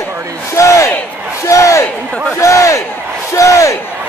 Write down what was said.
Shame! Shame! Shame! Shame!